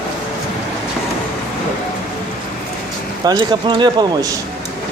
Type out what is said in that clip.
Bence kapının önünde yapalım o iş.